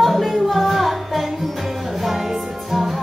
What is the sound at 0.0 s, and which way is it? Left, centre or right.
Music, centre.